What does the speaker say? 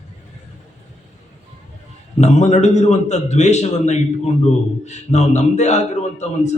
ನಮ್ಮ ನಡುವಿರುವಂಥ ದ್ವೇಷವನ್ನು ಇಟ್ಕೊಂಡು ನಾವು ನಮ್ಮದೇ ಆಗಿರುವಂಥ ಒಂದು.